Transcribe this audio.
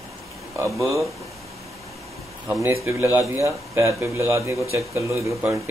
अब हमने इस पे भी लगा दिया, पैर पे भी लगा दिया, को चेक कर लो, देखो पॉइंट।